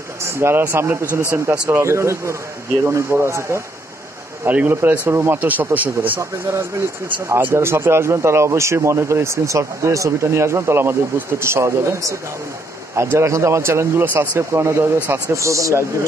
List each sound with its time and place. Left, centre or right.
0.2 s speech: right
4.5 s speech: right
6.5 s a man's voice: right
15.3 s speech: right